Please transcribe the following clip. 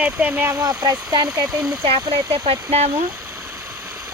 అయితే మేము ప్రస్తుతానికైతే ఇన్ని చేపలు అయితే పట్టినాము.